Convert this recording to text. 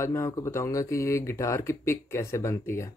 आज मैं आपको बताऊंगा कि ये गिटार की पिक कैसे बनती है।